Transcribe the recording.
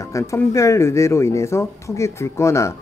약간 선별유대로 인해서 턱이 굵거나.